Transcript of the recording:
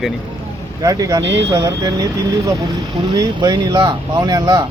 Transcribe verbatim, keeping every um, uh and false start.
या ठिकाणी सदर त्यांनी तीन दिवसापूर्वी पूर्वी बहिणीला, पाहुण्यांना.